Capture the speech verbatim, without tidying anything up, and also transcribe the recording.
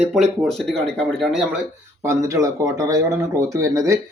അടിപൊളി code set കാണിക്കാൻ വേണ്ടിയിട്ടാണ് നമ്മൾ വന്നിട്ടുള്ളത്. കോട്ടൺ റയോണാണ് ക്ലോത്ത് വരുന്നത്.